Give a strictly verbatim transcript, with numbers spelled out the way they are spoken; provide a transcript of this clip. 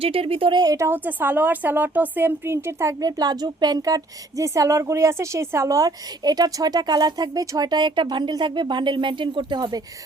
জেটের ভিতরে এটা হচ্ছে সালোয়ার, সালোয়ারটাও সেম প্রিন্টেড থাকবে। Palazzo, pan card যে সালোয়ারগুলি আছে সেই সালোয়ার। এটার ছয়টা কালার থাকবে, ছয়টায় একটা বান্ডেল থাকবে, বান্ডেল মেনটেন করতে হবে।